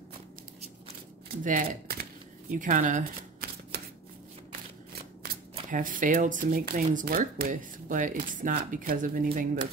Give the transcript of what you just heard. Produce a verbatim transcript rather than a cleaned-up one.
that you kind of have failed to make things work with, but it's not because of anything the